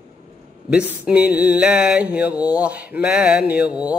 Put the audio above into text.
বিসমিল্লাহির রহমানির।